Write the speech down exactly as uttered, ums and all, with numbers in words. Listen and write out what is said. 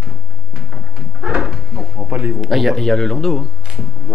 Non, on va pas les Ah, il y a- il y a le landau, hein.